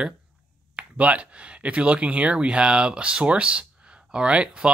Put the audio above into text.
But if you're looking here, we have a source, all right,